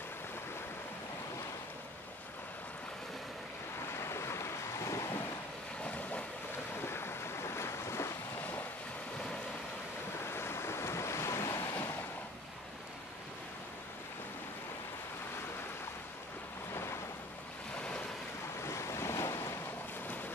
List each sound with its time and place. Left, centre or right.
4.0 s waves: left
6.8 s boat: left
8.4 s waves: left
10.1 s waves: left
16.7 s waves: left
18.6 s waves: left